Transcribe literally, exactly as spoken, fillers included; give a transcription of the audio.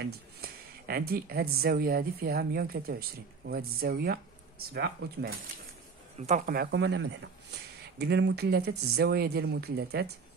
عندي عندي هاد الزاوية هادي فيها مية وثلاثة وعشرين وهاد الزاوية سبعة وثمانين. ننطلق معكم أنا من هنا. قلنا المثلثات، الزوايا ديال المثلثات.